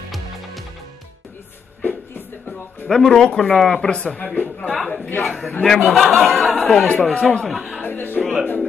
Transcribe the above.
Daj mu roko na prsa. Njemu. To mu stavi, samo stavi.